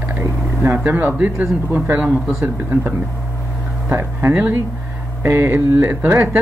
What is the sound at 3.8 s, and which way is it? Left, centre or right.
Speech, right.